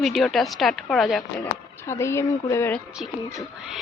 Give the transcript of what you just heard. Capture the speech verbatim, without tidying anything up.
ভিডিওটা স্টার্ট করা যাক। দেখো, ছাদেই আমি ঘুরে বেড়াচ্ছি কিন্তু।